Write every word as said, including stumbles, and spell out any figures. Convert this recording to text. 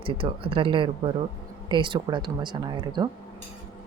ಇರ್ತಿತ್ತು. ಅದರಲ್ಲೇ ಇರ್ಬೋದು. ಟೇಸ್ಟು ಕೂಡ ತುಂಬ ಚೆನ್ನಾಗಿರೋದು.